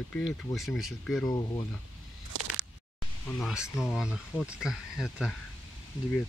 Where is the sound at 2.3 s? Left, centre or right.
Right.